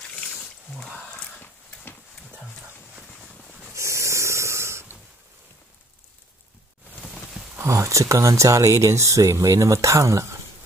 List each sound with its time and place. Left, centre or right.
0.1 s a sound: left
3.7 s snoring: right
7.6 s speech: right